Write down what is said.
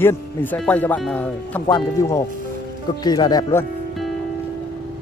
Hiên. Mình sẽ quay cho bạn tham quan cái view hồ cực kỳ là đẹp luôn.